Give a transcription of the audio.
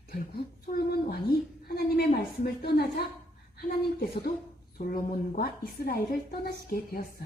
결국 솔로몬 왕이 하나님의 말씀을 떠나자 하나님께서도 솔로몬과 이스라엘을 떠나시게 되었어요.